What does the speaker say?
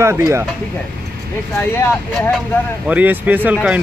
दिया। ठीक है, एक ये है उधर। और ये स्पेशल काइंड।